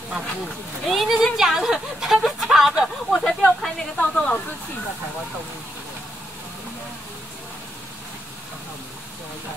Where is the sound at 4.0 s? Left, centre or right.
Centre.